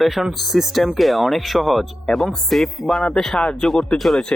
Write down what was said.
সিস্টেমকে অনেক সহজ এবং সেফ বানাতে সাহায্য করতে চলেছে।